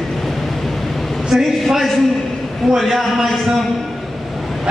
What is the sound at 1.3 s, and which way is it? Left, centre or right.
A man's voice, centre.